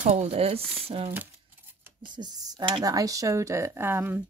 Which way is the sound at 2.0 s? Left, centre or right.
Right.